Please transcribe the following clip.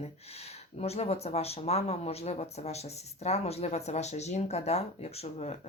Можливо, це ваша мама, можливо, це ваша сестра, можливо, це ваша жінка, да? Якщо ви.